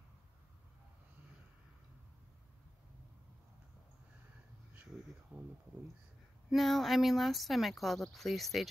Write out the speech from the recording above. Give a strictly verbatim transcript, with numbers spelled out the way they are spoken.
Should we be calling the police? No, I mean, last time I called the police, they